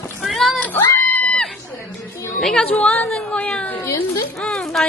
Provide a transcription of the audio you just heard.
내가 좋아하는 거야. 얘인데? 응, 나.